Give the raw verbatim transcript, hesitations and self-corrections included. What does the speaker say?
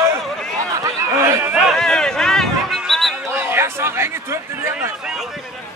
Det er så ringe dømt, det der, mand.